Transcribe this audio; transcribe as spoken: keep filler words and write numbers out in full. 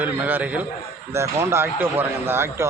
மிக அருகில். இந்த ஹோண்டா ஆக்டிவா பாருங்கள். இந்த ஆக்டிவா.